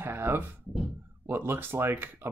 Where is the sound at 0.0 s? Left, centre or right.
Right.